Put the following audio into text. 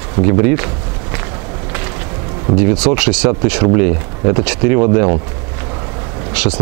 Гибрид 960 тысяч рублей. Это 4 ВД он.